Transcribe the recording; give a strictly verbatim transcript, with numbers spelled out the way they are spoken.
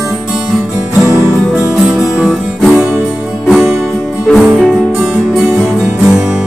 (no speech)